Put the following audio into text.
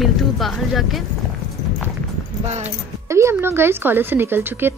मिलती हूँ बाहर जाके, बाय। अभी हम लोग गाइस कॉलेज से निकल चुके।